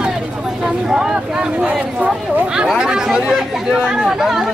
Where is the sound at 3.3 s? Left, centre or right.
Centre.